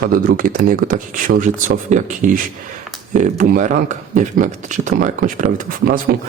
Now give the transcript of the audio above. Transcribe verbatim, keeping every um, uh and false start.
Do drugiej ten jego taki księżycowy jakiś y, bumerang. Nie wiem, jak, czy to ma jakąś prawidłową nazwę.